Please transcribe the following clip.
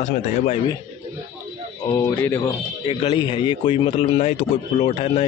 में थे भाई भी। और ये देखो एक गली है, ये कोई मतलब ना ही तो कोई प्लॉट है ना।